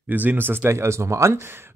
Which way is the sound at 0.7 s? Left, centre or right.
Right.